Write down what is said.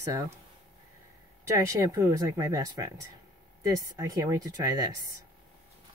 So dry shampoo is like my best friend. This, I can't wait to try this.